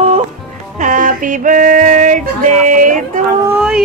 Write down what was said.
Happy birthday to